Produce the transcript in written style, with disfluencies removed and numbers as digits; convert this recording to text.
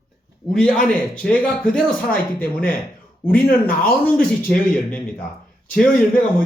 우리 안에 죄가 그대로 살아있기 때문에 우리는 나오는 것이 죄의 열매입니다. 죄의 열매가 뭐죠?